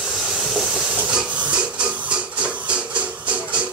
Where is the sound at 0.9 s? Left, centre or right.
Centre.